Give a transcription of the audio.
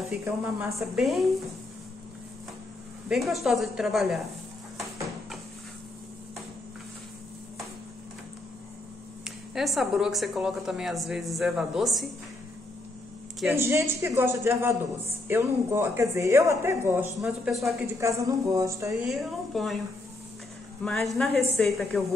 Fica uma massa bem, bem gostosa de trabalhar. Essa broa que você coloca também às vezes erva doce? Tem gente que gosta de erva doce. Eu não gosto, quer dizer, eu até gosto, mas o pessoal aqui de casa não gosta, aí eu não ponho. Mas na receita que eu vou